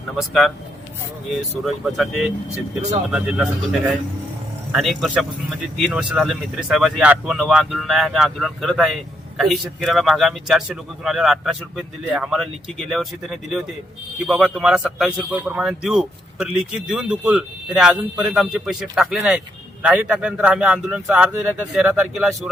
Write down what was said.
नमस्कार, मी सूरज बचाटे, शेतकरी संघटना जिल्हा संघटक आहे. अनेक वर्षापासून, म्हणजे 3 वर्ष झाले, म्हेत्रे साहेबाचे आठवं नवं आंदोलन आहे. आम्ही आंदोलन करत आहे. काही शेतकऱ्याला मागं आम्ही 400 लोक घेऊन आल्यावर 1800 रुपये दिले. आम्हाला लेखी गेल्या वर्षी त्यांनी दिले होते की बाबा, तुम्हाला 2700 रुपये प्रमाणे देऊ, तर लेखी देऊन दुकुल त्यांनी अजूनपर्यंत आमचे पैसे टाकले नाहीत. नाही टाकल्यानंतर आम्ही आंदोलनचा अर्ज दिला, तर 13 तारखेला शिवराज.